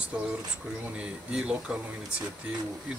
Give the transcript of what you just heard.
U Europskoj uniji i lokalnu inicijativu i